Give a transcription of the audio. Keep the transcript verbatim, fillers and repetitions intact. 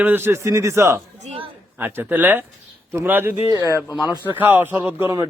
চিনি দিছ? জি। আচ্ছা, তাহলে তোমরা যদি আহ, মানুষটা খাও শরবত গরমের।